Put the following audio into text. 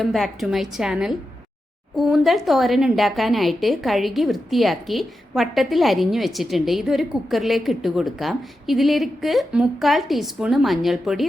Back to my channel. കൂന്തൽ തോരൻ ഉണ്ടാക്കാനായിട്ട് കഴുകി വൃത്തിയാക്കി വട്ടത്തിൽ അരിഞ്ഞു വെച്ചിട്ടുണ്ട്. ഇതൊരു കുക്കറിലേക്ക് ഇട്ട് കൊടുക്കാം. ഇതിലേക്ക് 3/4 ടീസ്പൂണ് മഞ്ഞൾപ്പൊടി,